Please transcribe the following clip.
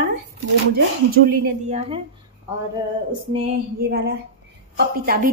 वो मुझे जूली ने दिया है और उसने ये वाला पपीता भी।